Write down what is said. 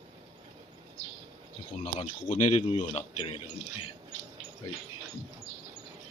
で、こんな感じ。ここ寝れるようになってるんやけどね。はい。